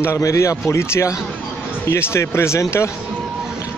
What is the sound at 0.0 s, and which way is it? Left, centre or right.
Speech, left.